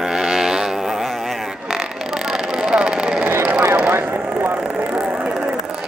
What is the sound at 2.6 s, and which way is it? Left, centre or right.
Vehicle, centre.